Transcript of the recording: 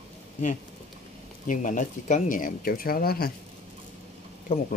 Nha. Nhưng mà nó chỉ cấn nhẹ một chỗ số đó thôi. Có một.